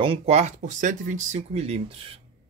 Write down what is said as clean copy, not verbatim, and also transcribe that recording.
É 1/4 por 125 milímetros.